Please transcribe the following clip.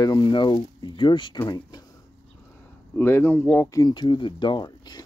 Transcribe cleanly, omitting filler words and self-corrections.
Let them know your strength. Let them walk into the dark.